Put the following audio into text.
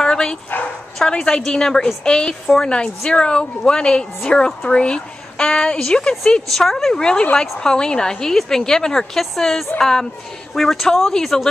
Charlie. Charlie's ID number is A4901803. And as you can see, Charlie really likes Paulina. He's been giving her kisses. We were told he's a little